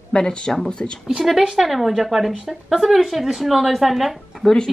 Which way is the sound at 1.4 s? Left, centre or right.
Centre.